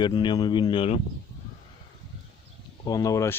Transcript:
Görünüyor mu bilmiyorum. Onunla uğraş.